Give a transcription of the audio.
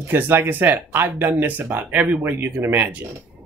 Because like I said, I've done this about every way you can imagine.